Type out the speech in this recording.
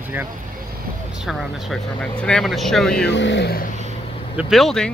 Again, let's turn around this way for a minute. Today I'm going to show you the building.